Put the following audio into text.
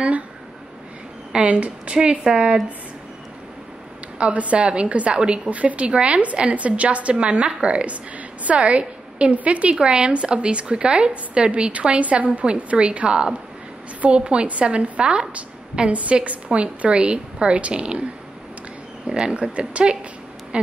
1 2/3 of a serving, because that would equal 50 grams, and it's adjusted my macros. So in 50 grams of these QuickOats, there would be 27.3 carb, 4.7 fat, and 6.3 protein. You then click the tick and